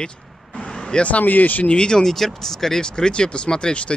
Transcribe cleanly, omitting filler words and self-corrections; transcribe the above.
Я сам ее еще не видел, не терпится скорее вскрыть ее, посмотреть, что